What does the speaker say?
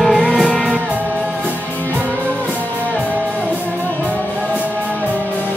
(no speech)